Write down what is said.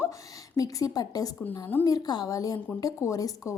Mixie పట్టేసుకున్నాను. మీరు కావాలి అనుకుంటే కోరేసుకోవచ్చు.